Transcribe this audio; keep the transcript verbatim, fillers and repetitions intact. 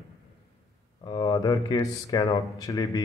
Uh, other case can actually be.